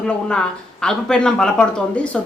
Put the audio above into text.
ఉన్న అల్పపీడనం బలపడుతోంది. సో